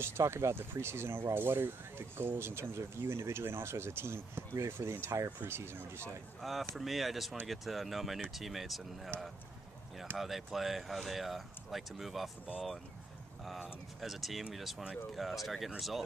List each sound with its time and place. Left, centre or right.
0.0 s speech: right
6.7 s speech: centre
10.1 s speech: centre